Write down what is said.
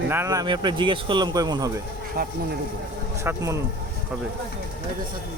না না, আমি আপনাকে জিজ্ঞেস করলাম কয় মন হবে? 7 মনের উপর। 7 মন হবে।